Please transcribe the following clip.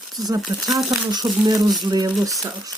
Запечатано, щоб не розлилося.